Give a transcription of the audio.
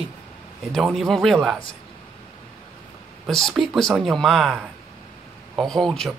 And don't even realize it. But speak what's on your mind or hold your